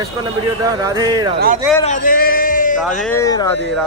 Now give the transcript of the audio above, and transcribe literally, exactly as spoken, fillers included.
শেষ করলাম ভিডিওটা। রাধে রাধে। রাধে রাধে। রাধে রাধে।